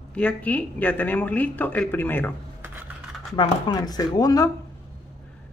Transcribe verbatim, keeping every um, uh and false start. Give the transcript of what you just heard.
Y aquí ya tenemos listo el primero. Vamos con el segundo.